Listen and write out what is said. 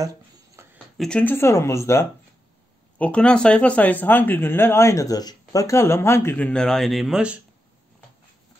Üçüncü sorumuzda okunan sayfa sayısı hangi günler aynıdır? Bakalım hangi günler aynıymış?